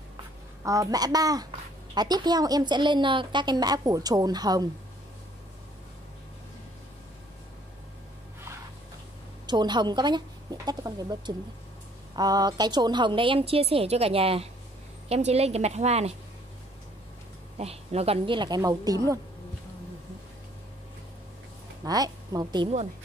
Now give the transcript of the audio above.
Mã 3. Tiếp theo em sẽ lên các cái mã của chồn hồng. Chồn hồng các bác nhé. Mẹ tắt cho con cái bớt trứng. Cái chồn hồng đây em chia sẻ cho cả nhà. Em chỉ lên cái mặt hoa này. Đây, nó gần như là cái màu tím luôn. Đấy, màu tím luôn.